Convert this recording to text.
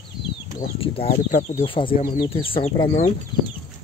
No orquidário, para poder fazer a manutenção, para não